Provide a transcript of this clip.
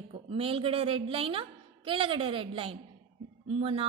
ಮೇಲ್ಗಡೆ red line, ಕೆಳಗಡೆ red line.